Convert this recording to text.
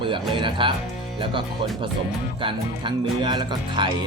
ปลือกเลยนะครับ แล้วก็คนผสมกันทั้งเนื้อแล้วก็ไข่